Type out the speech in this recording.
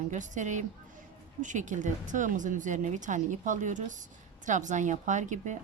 Göstereyim. Bu şekilde tığımızın üzerine bir tane ip alıyoruz. Trabzan yapar gibi.